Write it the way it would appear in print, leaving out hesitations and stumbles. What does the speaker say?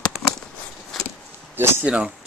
Just, you know,